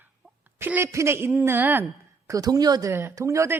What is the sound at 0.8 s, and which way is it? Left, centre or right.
Speech, right.